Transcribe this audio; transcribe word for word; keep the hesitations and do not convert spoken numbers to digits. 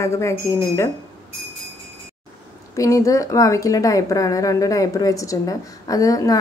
Bag pack ചെയ്യുന്നുണ്ട്. പിന്നെ ഇത് വാവയ്ക്കുള്ള ഡയപ്പറാണ്. രണ്ട് ഡയപ്പർ വെച്ചിട്ടുണ്ട്. അത്.